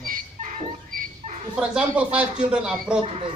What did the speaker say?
If, for example, five children are brought today,